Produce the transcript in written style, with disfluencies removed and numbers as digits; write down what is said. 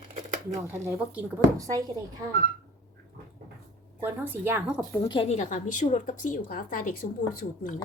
พี่น้องท่านใดบ่กินก็บ่ต้องใส่ก็ได้ค่ะ ก่อนเฮาสิย่างเฮาก็ปรุงแค่นี้แหละค่ะมีชูรสกับซีอิ๊วขาวตาเด็กสมบูรณ์สูตรหนึ่ง